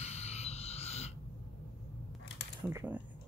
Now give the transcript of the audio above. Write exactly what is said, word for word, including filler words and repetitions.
All right.